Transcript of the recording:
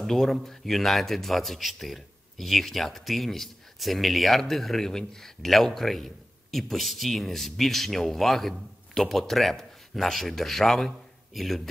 United 24. Їхня активність – це мільярди гривень для України і постійне збільшення уваги до потреб нашої держави і людей.